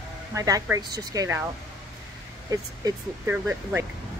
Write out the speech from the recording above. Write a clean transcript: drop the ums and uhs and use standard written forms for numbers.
My back brakes just gave out. They're like